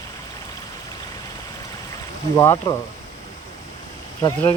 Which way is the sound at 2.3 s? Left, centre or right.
Centre.